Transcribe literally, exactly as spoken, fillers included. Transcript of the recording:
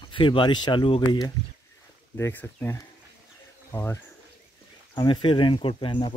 फिर बारिश चालू हो गई है, देख सकते हैं, और हमें फिर रेनकोट पहनना पड़ा।